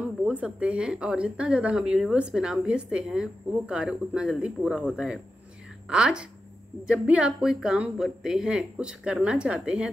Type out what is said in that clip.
हम बोल सकते हैं और जितना ज़्यादा हम यूनिवर्स में नाम भेजते हैं, वो कार्य उतना जल्दी पूरा होता है। आज जब भी आप कोई काम करते हैं, कुछ करना चाहते हैं।